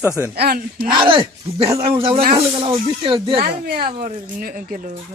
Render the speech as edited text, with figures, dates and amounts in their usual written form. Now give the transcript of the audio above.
আছেন? আরে বেজা মুজা ওরা গেল গেল, আমার 20 টাকা দিয়ে দাও। আবার গেল।